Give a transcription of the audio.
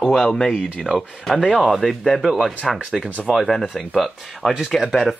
Well made, you know. And they're built like tanks, they can survive anything, but I just get a better